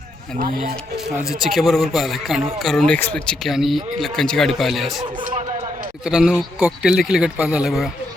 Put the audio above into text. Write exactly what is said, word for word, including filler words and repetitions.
आणि आज चिक्याबरोबर पाहिला आहे कांड कारुंड एक्सप्रेस चिक्या आणि लक्कांची गाडी पाहिली आज. मित्रांनो, कॉकटेल देखील गटपास झाला बघा.